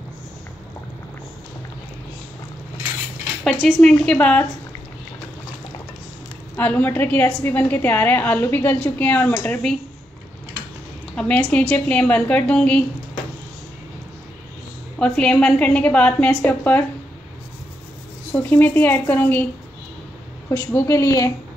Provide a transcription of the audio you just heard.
25 minute के बाद आलू मटर की रेसिपी बनके तैयार है। आलू भी गल चुके हैं और मटर भी। अब मैं इसके नीचे फ्लेम बंद कर दूंगी और फ्लेम बंद करने के बाद मैं इसके ऊपर सूखी मेथी ऐड करूंगी खुशबू के लिए।